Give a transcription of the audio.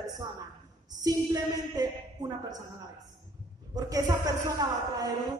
Persona, simplemente una persona a la vez. Porque esa persona va a traer